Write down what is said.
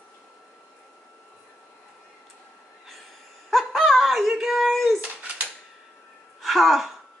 You guys. Ha.